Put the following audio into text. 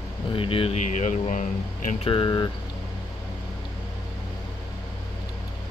We do the other one, enter.